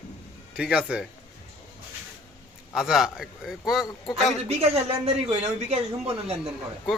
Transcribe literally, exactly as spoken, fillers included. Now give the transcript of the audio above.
ঠিক আছে। আচ্ছা, কো- কোকা আমি তো বিকাশের লেনদেনই করি না, আমি বিকাশে সম্পূর্ণ লেনদেন করে।